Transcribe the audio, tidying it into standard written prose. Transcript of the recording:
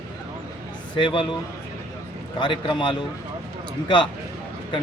సేవలు, కార్యక్రమాలు ఇంకా.